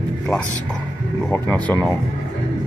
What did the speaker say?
Clássico do rock nacional.